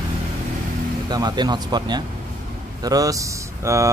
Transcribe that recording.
Kita matiin hotspotnya. Terus.